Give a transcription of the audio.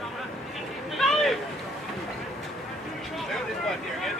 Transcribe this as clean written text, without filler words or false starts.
I got this one here again.